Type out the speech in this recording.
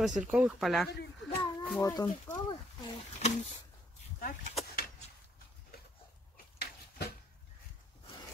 Васильковых полях. Да, вот он. Так.